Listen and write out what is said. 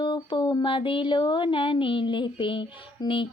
రూపు మదిలోన నిలిపి.